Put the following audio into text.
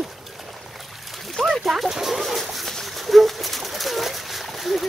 Go on, Jack.